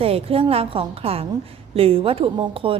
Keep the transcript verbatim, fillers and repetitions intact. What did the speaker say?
สกเครื่องรางของขลัง หรือวัตถุมงคล